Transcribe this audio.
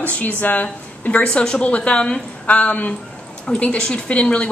She's been very sociable with them. We think that she'd fit in really